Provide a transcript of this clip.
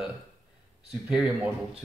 superior model